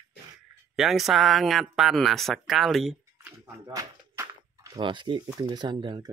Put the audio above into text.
Yang sangat panas sekali. Bos, iki kudu sandal.